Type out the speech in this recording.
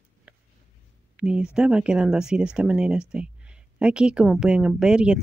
Ahí está, va quedando así de esta manera este. Aquí, como pueden ver, ya